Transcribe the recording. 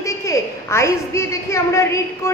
দেখে, আইস দিয়ে দেখে আমরা রিড করি।